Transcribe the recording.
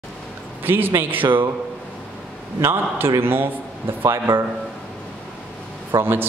Please make sure not to remove the fiber from its